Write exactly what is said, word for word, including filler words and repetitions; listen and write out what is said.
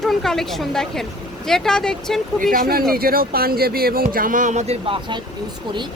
Collection দেখেন, যেটা দেখছেন খুবই এটা আমরা সুন্দর। নিজেরাও পাঞ্জাবি এবং জামা আমাদের বাসায় ইউজ করি।